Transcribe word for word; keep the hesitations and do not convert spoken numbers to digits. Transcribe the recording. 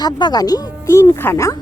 ছাদ বাগানে তিনখানা।